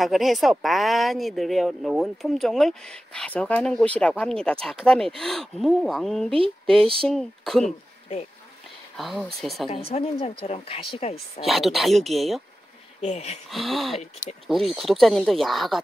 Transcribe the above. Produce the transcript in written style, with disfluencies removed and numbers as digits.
해서 많이 늘려놓은 품종을 가져가는 곳이라고 합니다. 자, 그 다음에 어머, 왕비 내신 금. 네. 아우, 세상에. 약간 선인장처럼 가시가 있어요. 야도 다육이에요? 예. 이렇게. 우리 구독자님들 야가.